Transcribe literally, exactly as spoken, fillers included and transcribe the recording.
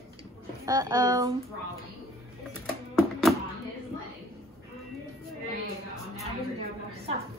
Uh-oh. Crawling on his leg. There you go. Now you're Stop.